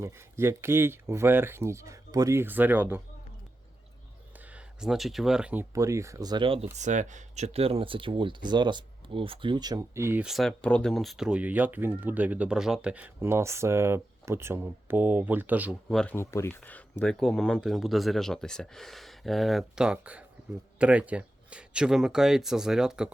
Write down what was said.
Який верхній поріг заряду? Значить, верхній поріг заряду — це 14 вольт. Зараз включимо і все продемонструю, як він буде відображати у нас по вольтажу верхній поріг, до якого моменту він буде заряджатися. Так, третє. Чи вимикається зарядка?